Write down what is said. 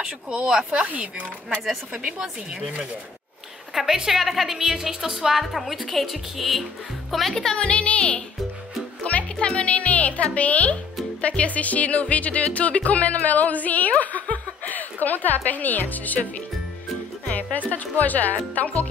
Machucou, foi horrível, mas essa foi bem boazinha. Bem melhor. Acabei de chegar da academia, gente, tô suada, tá muito quente aqui. Como é que tá meu neném? Como é que tá meu neném? Tá bem? Tá aqui assistindo o vídeo do YouTube comendo melãozinho. Como tá a perninha? Deixa eu ver. É, parece que tá de boa já. Tá um pouquinho.